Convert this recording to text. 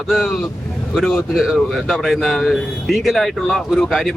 അത് ഒരു എന്താ പറയുന്ന ലീഗലായിട്ടുള്ള ഒരു കാര്യം.